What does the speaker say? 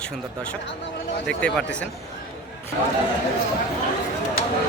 সুন্দর দর্শক, দেখতেই পারতেছেন।